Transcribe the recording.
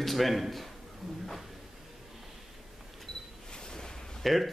წვენით. ერთ.